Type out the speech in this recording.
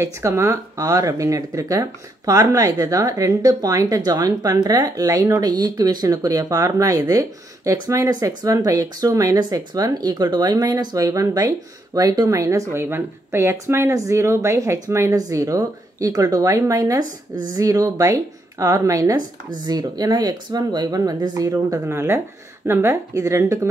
H comma R அப்படின்னு எடுத்திருக்கேன். Formula இது தான். ரெண்டு பாயிண்ட்டை ஜாயின் பண்ணுற லைனோட ஈக்குவேஷனுக்குரிய ஃபார்முலா இது. X minus x1 by x2 minus x1 equal to y minus y1 by y2 minus y1. இப்போ x minus 0 by h minus 0 equal to y minus 0 by r minus 0. ஏன்னா x1 y1 வந்து 0ன்றதுனால நம்ம இது ரெண்டுக்குமே.